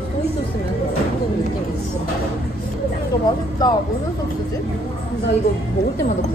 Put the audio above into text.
소이소스면 한국 느낌이지. 이거 맛있다. 무슨 소스지? 나 이거 먹을 때마다.